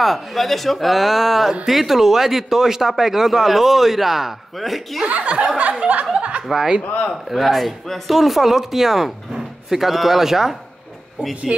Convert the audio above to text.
Vai, deixa eu falar. Ah, título, o editor está pegando a loira. Foi aqui. Vai, vai. Assim, foi assim. Tu não falou que tinha ficado com ela já? Mentira.